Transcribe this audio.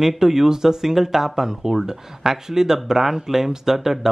Need to use the single tap and hold. Actually, the brand claims that a